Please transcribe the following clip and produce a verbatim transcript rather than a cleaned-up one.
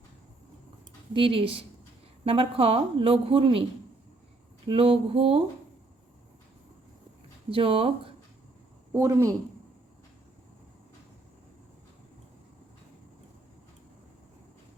Girish. Number খ, লঘুর্মি, লঘু যোগ উর্মি।